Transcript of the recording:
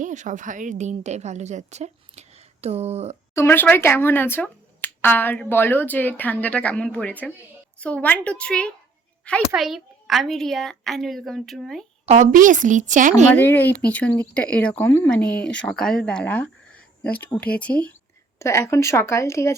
সবার দিনটাই ভালো যাচ্ছে। তো তোমরা সবাই কেমন আছো আর বলো যে ঠান্ডাটা কেমন পড়েছে। So 1 2 3 high five, আমি Riya and welcome to my obviously channel. আমাদের এই পিছন দিকটা এরকম, মানে সকালবেলা জাস্ট উঠেছি, তো এখন সকাল, ঠিক আছে।